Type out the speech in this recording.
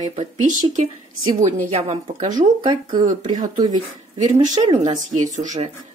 Мои подписчики, сегодня я вам покажу, как приготовить вермишель. У нас есть уже.